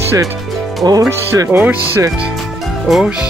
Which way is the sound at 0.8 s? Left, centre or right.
Right.